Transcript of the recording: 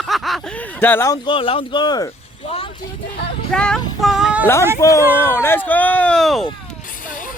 자, round girl, round girl. Round four. Round four, let's go.